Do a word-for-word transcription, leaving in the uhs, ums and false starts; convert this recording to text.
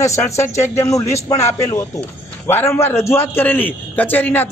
સડસઠ ચેકડેમનું લિસ્ટ પણ આપેલું હતું. વારંવાર રજૂઆત કરેલી કચેરીના.